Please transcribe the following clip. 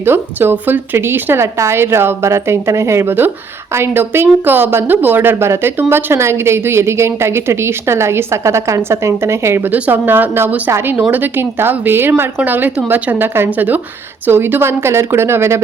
ಇದು. So full traditional attire ಬರುತ್ತೆ ಅಂತಾನೆ ಹೇಳ್ಬೋದು. ಆ್ಯಂಡ್ ಪಿಂಕ್ ಬಂದು ಬೋರ್ಡರ್ ಬರುತ್ತೆ. ತುಂಬ ಚೆನ್ನಾಗಿದೆ ಇದು. ಎಲಿಗೆಂಟ್ ಆಗಿ, ಟ್ರೆಡಿಷ್ನಲ್ ಆಗಿ ಸಖತ್ತಾಗಿ ಕಾಣಿಸುತ್ತೆ ಅಂತಾನೆ ಹೇಳ್ಬೋದು. ಸೊ ನಾವು ಸ್ಯಾರಿ ನೋಡೋದಕ್ಕಿಂತ ವೇರ್ ಮಾಡ್ಕೊಂಡಾಗಲೇ ತುಂಬ ಚಂದ ಕಾಣಿಸೋದು. ಸೊ ಇದು ಒಂದು ಕಲರ್ ಕೂಡ ಅವೈಲೇಬಲ್.